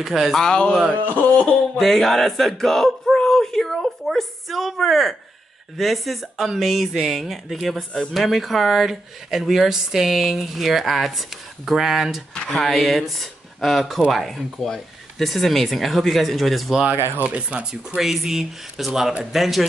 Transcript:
Because look, they got us a GoPro Hero 4 Silver. This is amazing. They gave us a memory card, and we are staying here at Grand Hyatt Kauai. In Kauai. This is amazing. I hope you guys enjoyed this vlog. I hope it's not too crazy. There's a lot of adventures.